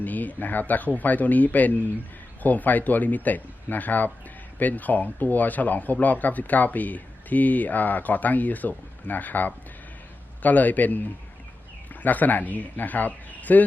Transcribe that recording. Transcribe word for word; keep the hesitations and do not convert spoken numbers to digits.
นี้นะครับ แต่โคมไฟตัวนี้เป็นโคมไฟตัว limited นะครับ เป็นของตัวฉลองครบรอบ เก้าสิบเก้า ปีที่ก่อตั้งอีซูซุนะครับ ก็เลยเป็น ลักษณะนี้นะครับ ซึ่ง